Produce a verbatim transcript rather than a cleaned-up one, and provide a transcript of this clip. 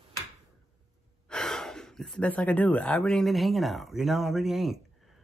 This is the best I can do. I really ain't been hanging out. You know, I really ain't.